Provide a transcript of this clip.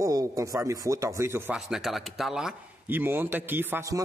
Ou conforme for, talvez eu faça naquela que tá lá e monta aqui e faço uma.